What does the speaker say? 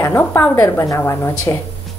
આનો પાવડર બનાવવાનો છે.